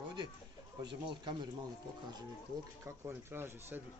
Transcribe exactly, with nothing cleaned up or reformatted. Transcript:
Ovdje, pa ću zamolit kameru malo da pokaže ove koke, kako one traže sebi.